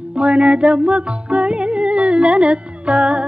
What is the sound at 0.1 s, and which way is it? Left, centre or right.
Music, right.